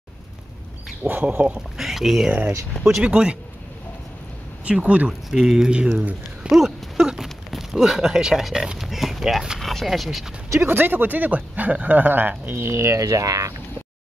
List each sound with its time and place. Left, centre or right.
1.0 s speech: right
1.8 s speech: centre
2.8 s speech: centre
4.8 s speech: right
5.3 s speech: centre
6.5 s a sound: centre
7.5 s speech: centre
9.6 s speech: centre
10.7 s speech: right
12.5 s speech: right